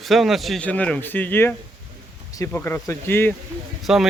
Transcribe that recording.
Все у нас чинчинарем, всі є, всі по красоті. Саме